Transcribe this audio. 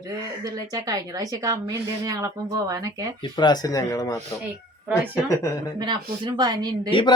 ഒരു ഇതല്ല വെച്ചാൽ കഴിഞ്ഞ പ്രാവശ്യമൊക്കെ അമ്മയുണ്ടായിരുന്നു ഞങ്ങളൊപ്പം പോവാനൊക്കെ. ഇപ്രാവശ്യം ഞങ്ങള് മാത്രം. ഇപ്രാവശ്യം പിന്നെ അപ്പൂസിനും പനിയുണ്ട്. ഈ.